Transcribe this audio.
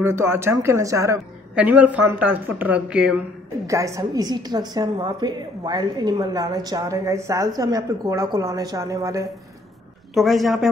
तो आज हम खेलना चाह रहे हैं animal farm transport truck game. Guys हम इसी ट्रक से हम वहाँ पे वाइल्ड एनिमल लाना चाह रहे हैं। गाइस शायद से हम यहाँ पे घोड़ा को लाने चाहने वाले हैं। तो गाइस यहाँ पे।